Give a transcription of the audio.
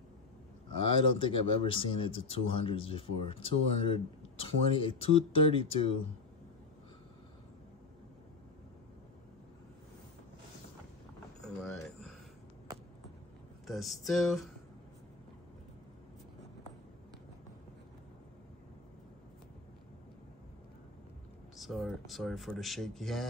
I don't think I've ever seen it to 200s before. 220, 232. All right. That's two. Sorry for the shaky hand.